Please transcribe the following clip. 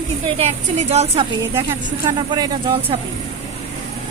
কিন্তু এটা অ্যাকচুয়ালি জল ছাপি। দেখেন শুকানোর পরে এটা জল ছাপি।